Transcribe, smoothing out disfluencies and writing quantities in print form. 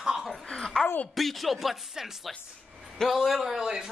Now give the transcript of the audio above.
I will beat your butt senseless. No, literally, it's